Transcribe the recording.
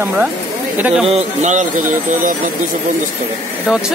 আমরা এটা কেমন? নাগাল খেজুর, এটা হলো আপনার 250 টাকা। এটা হচ্ছে।